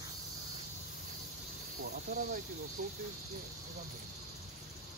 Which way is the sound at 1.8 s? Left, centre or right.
Right.